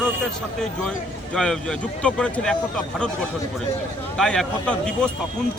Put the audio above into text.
ভারতের সাথে যুক্ত করেছিল, একতা ভারত গঠন করেছিল। তাই একতা দিবস তখন।